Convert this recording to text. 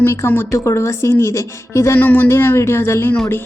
ಭೂಮಿಕಾ ಮುತ್ತು ಕೊಡುವ ಸೀನ್ ಇದೆ. ಇದನ್ನು ಮುಂದಿನ ವಿಡಿಯೋದಲ್ಲಿ ನೋಡಿ.